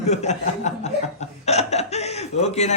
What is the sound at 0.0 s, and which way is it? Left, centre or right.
A man's voice, left.